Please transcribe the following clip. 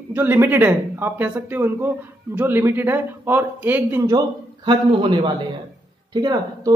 जो लिमिटेड है, आप कह सकते हो इनको जो लिमिटेड है और एक दिन जो खत्म होने वाले हैं, ठीक है ना। तो।